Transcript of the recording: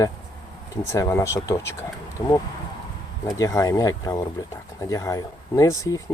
Кінцева наша точка. Тому надягаємо, я, як правило, роблю так. Надягаю низ їхній.